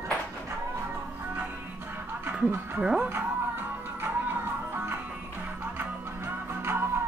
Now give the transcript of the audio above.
Good girl.